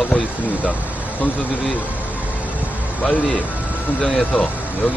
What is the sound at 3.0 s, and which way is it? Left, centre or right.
Speech, left.